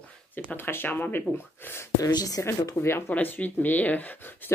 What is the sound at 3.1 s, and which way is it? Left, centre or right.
Speech, left.